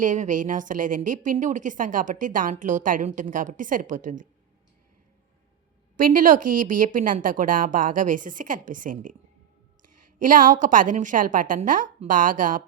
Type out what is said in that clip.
ఏమి వేయనవసరం లేదండి. పిండి ఉడికిస్తాం కాబట్టి దాంట్లో తడి ఉంటుంది కాబట్టి సరిపోతుంది. పిండిలోకి బియ్యపిండి అంతా కూడా బాగా వేసేసి కలిపేసేయండి. ఇలా ఒక 10 నిమిషాల పాటన్నా బాగా.